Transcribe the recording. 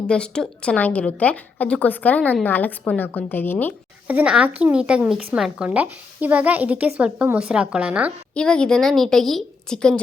ಇದ್ದಷ್ಟು ಚೆನ್ನಾಗಿರುತ್ತೆ. ಅದಕ್ಕೋಸ್ಕರ ನಾನು 4 ಸ್ಪೂನ್ ಹಾಕ್ಕೊತಾ ಇದ್ದೀನಿ. ಅದನ್ನು ಹಾಕಿ ನೀಟಾಗಿ ಮಿಕ್ಸ್ ಮಾಡಿಕೊಂಡೆ. ಇವಾಗ ಇದಕ್ಕೆ ಸ್ವಲ್ಪ ಮೊಸರು ಹಾಕ್ಕೊಳ್ಳೋಣ. ಇವಾಗ ಇದನ್ನು ನೀಟಾಗಿ ಚಿಕನ್.